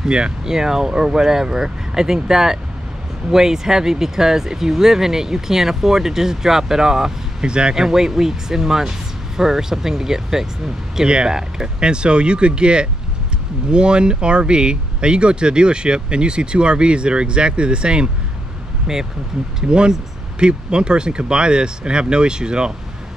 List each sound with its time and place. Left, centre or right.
0.5 s speech: centre
7.7 s speech: centre
18.9 s speech: centre